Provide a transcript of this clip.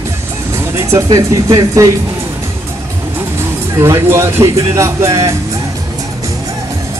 And into 50-50. Great work keeping it up there.